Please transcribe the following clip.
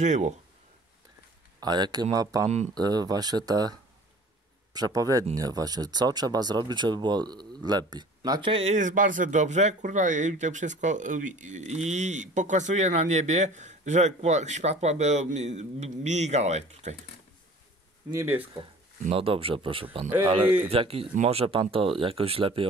Żyło. A jakie ma pan właśnie te przepowiednie właśnie? Co trzeba zrobić, żeby było lepiej? Znaczy jest bardzo dobrze, kurwa, i to wszystko i pokazuje na niebie, że światła by migały tutaj. Niebiesko. No dobrze, proszę pana, ale w jaki, może pan to jakoś lepiej